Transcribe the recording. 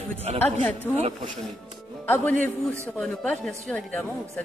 Je vous dis à bientôt. À la prochaine édition. Abonnez-vous sur nos pages, bien sûr, évidemment. Vous savez.